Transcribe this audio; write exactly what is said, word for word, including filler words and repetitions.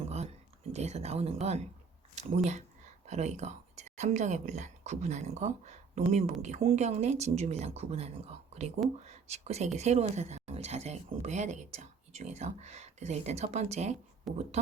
건, 문제에서 나오는 건 뭐냐? 바로 이거 삼정의 분란 구분하는 거, 농민봉기, 홍경래, 진주민란 구분하는 거, 그리고 십구 세기 새로운 사상을 자세하게 공부해야 되겠죠. 이 중에서. 그래서 일단 첫 번째 뭐부터?